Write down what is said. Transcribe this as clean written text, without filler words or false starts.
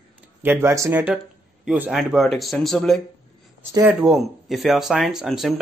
Get vaccinated, use antibiotics sensibly, stay at home if you have signs and symptoms.